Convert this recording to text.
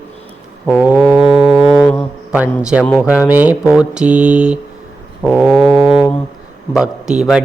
ஓம் பஞ்சமுகமே போற்றி. ஓம் பக்தி.